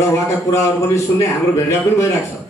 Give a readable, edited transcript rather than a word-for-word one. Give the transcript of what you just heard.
र उहाँका कुराहरू पनि सुन्ने हाम्रो भेटघाट पनि भइरहेको छ।